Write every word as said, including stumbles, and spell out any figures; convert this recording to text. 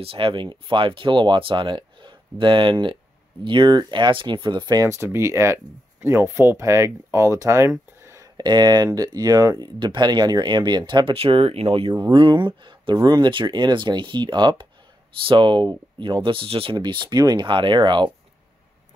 Having five kilowatts on it, then you're asking for the fans to be at, you know, full peg all the time. And, you know, depending on your ambient temperature, you know, your room, the room that you're in is gonna heat up. So, you know, this is just gonna be spewing hot air out.